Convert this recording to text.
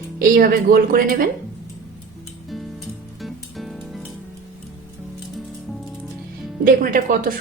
এইভাবে গোল করে নেবেন। দেখুন এটা কত